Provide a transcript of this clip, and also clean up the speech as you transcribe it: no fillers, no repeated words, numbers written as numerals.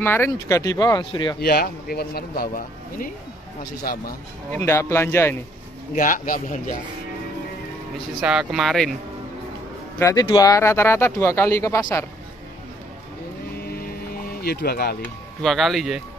Kemarin juga di bawah, Suryo. Iya, Kliwon kemarin bawa. Ini masih sama. Ini enggak belanja ini? Enggak belanja. Ini sisa kemarin. Berarti rata-rata dua kali ke pasar? Ini ya dua kali. Dua kali ya.